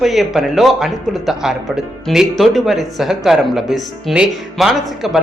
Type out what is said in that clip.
పనిలో అనుకూలత ఏర్పడుతుంది. తోటివారి సహకారం లభిస్తుంది. మానసిక బలం.